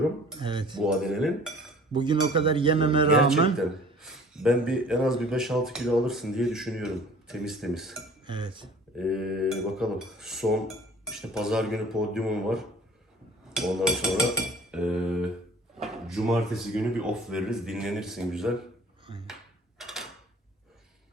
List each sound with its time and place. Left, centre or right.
0.3 s speech: centre
0.8 s speech: centre
1.9 s speech: centre
3.6 s speech: centre
8.3 s speech: centre
9.0 s speech: centre
19.8 s mechanisms: centre